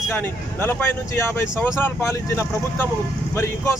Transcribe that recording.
కానీ 40 నుంచి 50 సంవత్సరాలు పాలించిన ప్రభుత్వము మరి ఇంకో.